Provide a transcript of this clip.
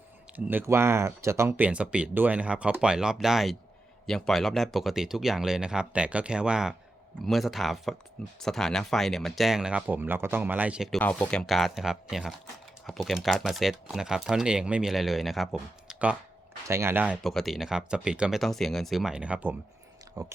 นึกว่าจะต้องเปลี่ยน speed ด้วยนะครับเขาปล่อยรอบได้ ยังปล่อยรอบได้ปกติทุกอย่างเลยนะครับ แต่ก็แค่ว่าเมื่อสถานะไฟเนี่ยมันแจ้งนะครับผมเราก็ต้องมาไล่เช็คดูเอาโปรแกรมการ์ดนะครับเนี่ยครับเอาโปรแกรมการ์ดมาเซตนะครับเท่านั้นเองไม่มีอะไรเลยนะครับผมก็ใช้งานได้ปกตินะครับ speed ก็ไม่ต้องเสียเงินซื้อใหม่นะครับผม โอเค